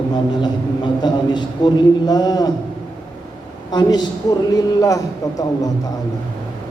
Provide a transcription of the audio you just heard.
Luqmanal hikmata anisykur lillah. Anisykur lillah, kata Allah Ta'ala.